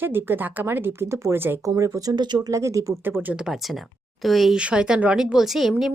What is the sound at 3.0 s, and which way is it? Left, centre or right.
Speech, right.